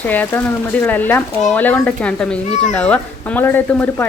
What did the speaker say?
ക്ഷേത്ര നിർമ്മിതികളെല്ലാം ഓല കൊണ്ടൊക്കെയാണ് കേട്ടോ മേഞ്ഞിട്ടുണ്ടാവുക. നമ്മളവിടെ എത്തുമ്പോൾ ഒരു